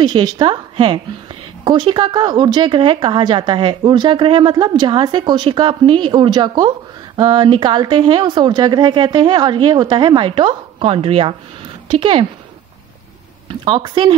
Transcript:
विशेषता है। कोशिका का ऊर्जा गृह कहा जाता है। ऊर्जा गृह मतलब जहां से कोशिका अपनी ऊर्जा को निकालते हैं उसे ऊर्जा गृह कहते हैं, और ये होता है माइटोकॉन्ड्रिया। ठीक है। ऑक्सिन।